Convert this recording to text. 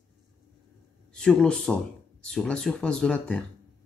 Sur le sol, sur la surface de la terre.